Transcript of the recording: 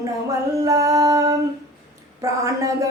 ಗುಣವಲ್ಲ. ಪ್ರಾಣಗಳು.